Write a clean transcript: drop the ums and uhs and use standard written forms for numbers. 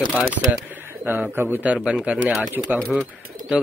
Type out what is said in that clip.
के पास कबूतर बंद करने आ चुका हूँ। तो।